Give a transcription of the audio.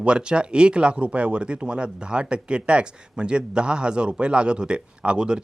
वरच्या 1 लाख रुपयावरती तुम्हाला 10% टॅक्स म्हणजे 10,000 रुपये लागत होते. अगोदर.